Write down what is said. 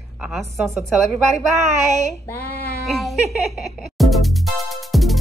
Awesome. So tell everybody bye. Bye.